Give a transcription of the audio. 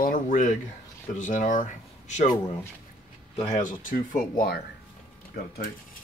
On a rig that is in our showroom that has a 2-foot wire. Got a tape?